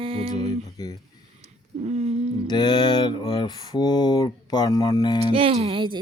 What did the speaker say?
খোঁজো এই ফাঁকে। There were four permanent হ্যাঁ, এই যে।